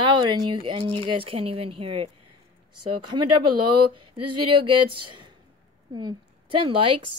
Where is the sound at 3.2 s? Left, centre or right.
Right.